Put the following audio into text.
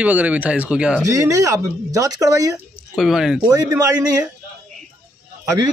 वगैरह भी था इसको क्या? जी नहीं, आप जांच करवाइए, कोई बीमारी नहीं, कोई बीमारी नहीं है। अभी भी।